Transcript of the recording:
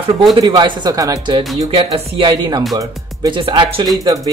After both the devices are connected, you get a CID number, which is actually the